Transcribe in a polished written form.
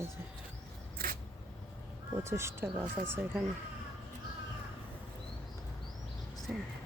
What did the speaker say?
25টা গাছ আছে এখানে।